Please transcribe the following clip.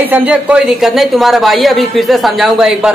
नहीं समझे कोई दिक्कत नहीं, तुम्हारा भाई अभी फिर से समझाऊंगा एक बार।